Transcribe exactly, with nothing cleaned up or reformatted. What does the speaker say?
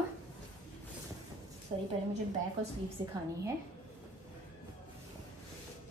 Sorry, पहले मुझे back और स्लीव्स दिखानी है।